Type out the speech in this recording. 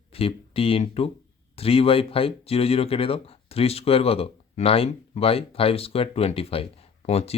50 into 3 by 5, 0 0 কেটে দাও, 3 square কত? 9 by 5 square 25, 25।